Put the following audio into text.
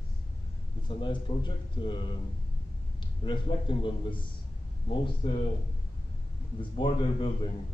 It's a nice project, reflecting on this this border building.